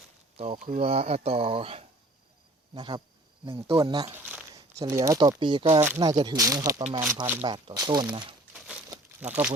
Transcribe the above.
ต่อเครือต่อ นะครับหนึ่งต้นนะ เฉลี่ยแล้วต่อปีก็น่าจะถึงนะครับประมาณ1,000 บาทต่อต้นนะ แล้วก็